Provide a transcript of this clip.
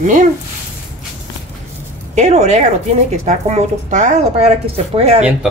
Miren, el orégano tiene que estar como tostado para que se pueda.